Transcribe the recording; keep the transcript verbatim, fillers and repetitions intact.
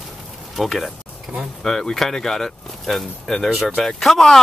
We'll get it. Come on. All right, we kind of got it, and, and there's our bag. Come on!